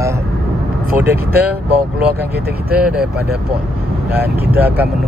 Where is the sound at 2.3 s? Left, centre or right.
Right.